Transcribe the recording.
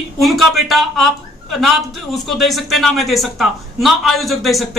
उनका बेटा आप ना आप उसको दे सकते, ना मैं दे सकता, ना आयोजक दे सकते।